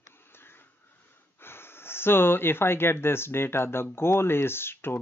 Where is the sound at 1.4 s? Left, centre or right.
Left.